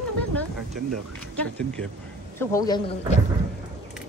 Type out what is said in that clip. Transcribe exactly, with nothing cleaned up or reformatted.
Không biết nữa. Sao chín được, sao chín kịp. Sư phụ vậy mình.